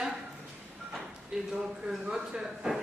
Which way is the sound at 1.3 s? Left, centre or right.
Centre.